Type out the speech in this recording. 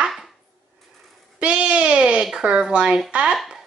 Big curved line up.